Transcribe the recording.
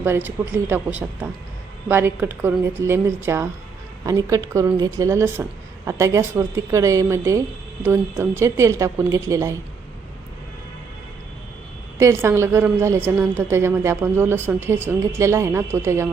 हरभऱ्याची कुठलीही टाकू शकता. बारीक कट करून घेतलेल्या मिरच्या आणि कट करून घेतलेला लसण. आता गॅसवरती कढईमध्ये 2 चमचे तेल टाकून घेतलेलं आहे. तेल चांगलं गरम झाल्याच्या नंतर त्याच्यामध्ये आपण जो लसूण ठेचून घेतलेला आहे ना, तो त्याच्यामध्ये.